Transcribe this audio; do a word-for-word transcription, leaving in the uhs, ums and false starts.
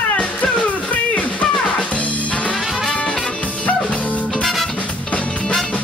Two, three, four!